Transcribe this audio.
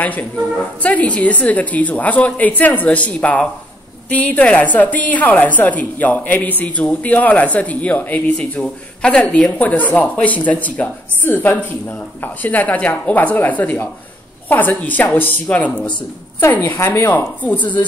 单选题，这题其实是一个题组。他说，这样子的细胞，第一号染色体有 A、B、C 株，第二号染色体也有 A、B、C 株，它在联会的时候会形成几个四分体呢？好，现在大家，我把这个染色体哦画成以下我习惯的模式，在你还没有复制之